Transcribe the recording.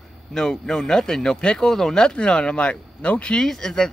No nothing, no pickles, no nothing on it. I'm like, no cheese? Is that?